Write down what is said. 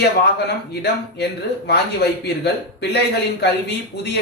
வாகனம், இடம் என்று வாங்கி வைப்பீர்கள். பிள்ளைகளின் கல்வி, புதிய